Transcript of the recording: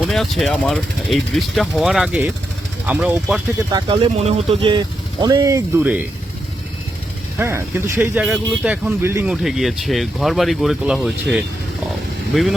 মনে আছে আমার, এই ব্রিজটা হওয়ার আগে আমরা ওপার থেকে তাকালে মনে হতো যে অনেক দূরে, হ্যাঁ, কিন্তু সেই জায়গাগুলোতে এখন বিল্ডিং উঠে গিয়েছে, ঘরবাড়ি গড়ে তোলা হয়েছে, বিভিন্ন।